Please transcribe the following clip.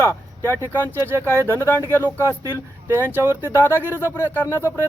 त्या ठिकाणचे जे काही धनदांडगे लोक असतील ते यांच्यावरती दादागिरीचा करण्याचा प्रयत्न.